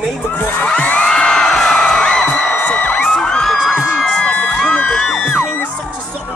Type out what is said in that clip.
Name across the.